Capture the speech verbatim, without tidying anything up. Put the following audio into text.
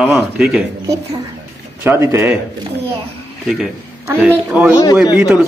हाँ ठीक है, शादी ते ठीक है। ओ वो भी तो।